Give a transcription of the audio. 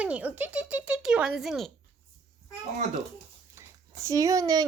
우끼끼끼끼 원숭이. 형아도. 지후는.